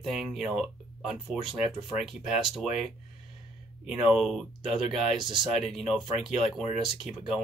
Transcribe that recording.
You know, unfortunately, after Frankie passed away, you know, the other guys decided, you know, Frankie like wanted us to keep it going.